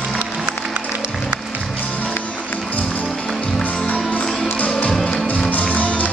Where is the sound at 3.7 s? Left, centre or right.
Left.